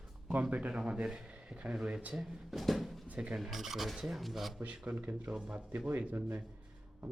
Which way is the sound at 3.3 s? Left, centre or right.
Centre.